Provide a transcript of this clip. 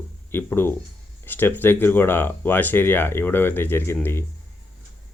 ఇప్పుడు స్టెప్స్ దగ్గర కూడా వాష్ ఏరియా ఇవ్వడం అయితే జరిగింది.